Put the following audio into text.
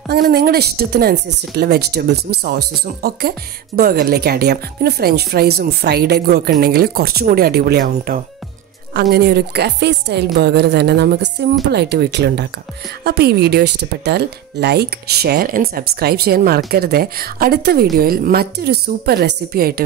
അങ്ങനെ നിങ്ങളുടെ ഇഷ്ടത്തിനനുസരിച്ചിട്ടുള്ള വെജിറ്റബിൾസും സോസസും ഒക്കെ ബർഗറിലേക്ക് ആഡ് ചെയ്യാം. പിന്നെ ഫ്രഞ്ച് ഫ്രൈസും ഫ്രൈഡ് എഗ്ഗും ഒക്കെ ഉണ്ടെങ്കിൽ കുറച്ചും കൂടി അടിപൊളിയാവും കേട്ടോ. അങ്ങനെ ഒരു cafe style burger തന്നെ നമുക്ക് സിമ്പിളായിട്ട് വീട്ടിലുണ്ടാക്കാം. അപ്പോൾ ഈ വീഡിയോ ഇഷ്ടപ്പെട്ടാൽ like, share and subscribe ചെയ്യാൻ മറക്കരുതേ. അടുത്ത വീഡിയോയിൽ മറ്റൊരു സൂപ്പർ റെസിപ്പിയായിട്ട്.